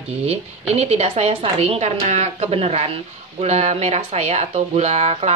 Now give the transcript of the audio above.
Ini tidak saya saring karena kebenaran gula merah saya atau gula kelapa.